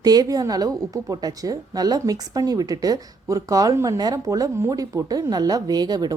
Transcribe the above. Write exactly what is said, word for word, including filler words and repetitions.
தேவையான அளவு உப்பு போட்டாச்சு. நல்லா மிக்ஸ் பண்ணி விட்டுட்டு ஒரு கால் மணி நேரம் போல் மூடி போட்டு நல்லா வேக விடுவோம்.